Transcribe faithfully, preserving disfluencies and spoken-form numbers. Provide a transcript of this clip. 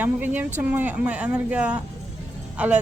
Ja mówię, nie wiem, czy moja, moja energia, ale.